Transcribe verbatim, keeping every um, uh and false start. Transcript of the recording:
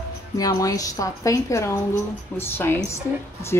Minha mãe está temperando o chester de